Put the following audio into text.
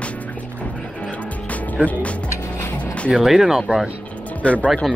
Are you lead or not, bro? Did it break on the